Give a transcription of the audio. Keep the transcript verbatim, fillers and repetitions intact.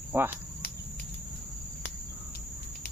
Wah.